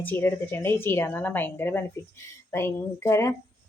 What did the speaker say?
ചീര എടുത്തിട്ടുണ്ട്. ഈ ചീര എന്ന് പറഞ്ഞാൽ ഭയങ്കര ബെനിഫിറ്റ്, ഭയങ്കര.